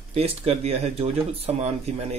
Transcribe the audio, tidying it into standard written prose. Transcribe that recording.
Paste कर दिया है जो जो सामान भी मैंने।